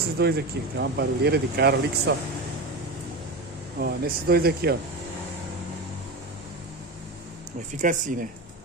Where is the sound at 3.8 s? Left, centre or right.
Right.